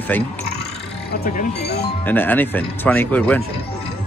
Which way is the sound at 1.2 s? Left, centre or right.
Left.